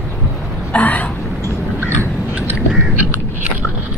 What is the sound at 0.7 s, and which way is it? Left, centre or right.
Vehicle, left.